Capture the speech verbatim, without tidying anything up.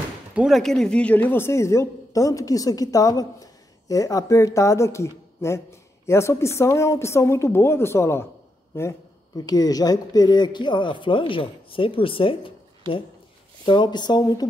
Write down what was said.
Por aquele vídeo ali, vocês vê o tanto que isso aqui tava, é, apertado aqui, né? E essa opção é uma opção muito boa, pessoal, ó, né? Porque já recuperei aqui a flange, ó, cem por cento, né? Então é uma opção muito